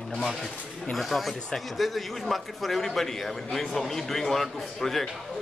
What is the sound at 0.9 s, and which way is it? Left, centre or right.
A man's voice, centre.